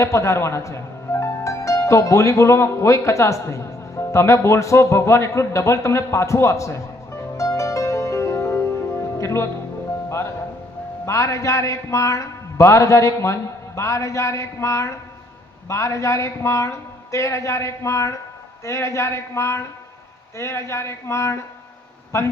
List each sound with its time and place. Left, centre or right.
0.0 s speech: left
7.3 s music: left
11.1 s a man's voice: left